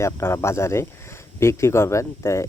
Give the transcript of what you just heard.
আপনারা বাজারে বিক্রি করবেন। তো।